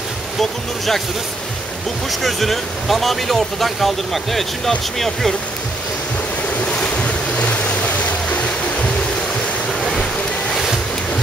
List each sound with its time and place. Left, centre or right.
0.4 s speech: centre
2.0 s speech: centre
6.6 s waves: left